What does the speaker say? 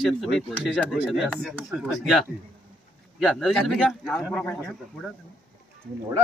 तुम्ही अध्यक्ष घ्या घ्या नरेश, तुम्ही घ्या.